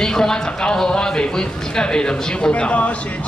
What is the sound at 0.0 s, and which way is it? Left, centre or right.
Speech, centre.